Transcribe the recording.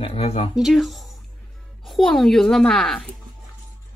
哪个脏？你这和弄匀了吗？